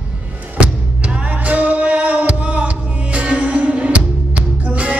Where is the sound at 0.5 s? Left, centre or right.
Right.